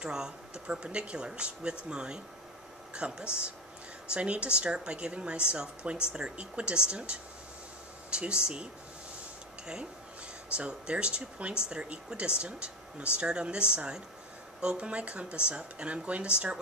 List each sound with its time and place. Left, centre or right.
0.0 s a woman's voice: centre
10.5 s a woman's voice: right